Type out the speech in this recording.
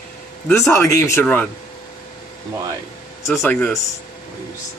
This is how the game should run. Why? Just like this.